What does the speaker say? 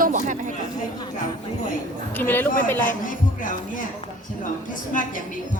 ต้องบอกให้ไปให้ก่อน ให้พวกเราด้วย กินไปเลยลูกไม่เป็นไร ให้พวกเราเนี่ยฉลองคริสต์มาสอย่างมีความ